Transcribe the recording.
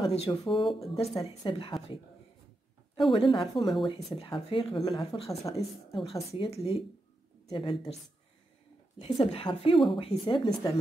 غادي نشوفوا الدرس تاع الحساب الحرفي. اولا نعرفوا ما هو الحساب الحرفي قبل ما نعرفوا الخصائص او الخاصيات اللي تابعه للدرس. الحساب الحرفي وهو حساب نستعمل.